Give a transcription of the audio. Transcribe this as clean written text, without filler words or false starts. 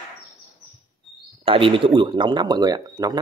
Tại vì mình ui nóng lắm mọi người ạ, nóng lắm.